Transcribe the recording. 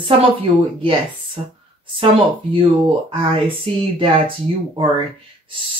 Some of you, yes. Some of you, I see that you are